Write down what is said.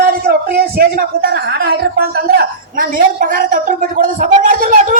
ಒಟ್ಟು ಏನ್ ಸ್ಟೇಜ್ ಮ್ಯಾಗ ಕೂತಾರ, ಹಾಡ ಹಾಡ್ರಪ್ಪ ಅಂತಂದ್ರ ನಾನು ಏನ್ ಪಗಾರ ತಟ್ಟರು ಬಿಟ್ಟು ಕೊಡೋದು ಸಪೋರ್ಟ್ ಮಾಡ್ತಿರ್ಲ ಒಟ್ರು.